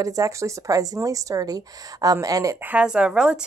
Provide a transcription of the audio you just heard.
But it's actually surprisingly sturdy, and it has a relatively